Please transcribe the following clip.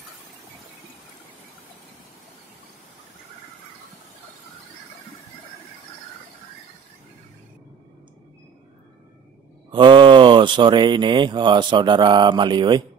Oh, sore ini, Saudara Maliui.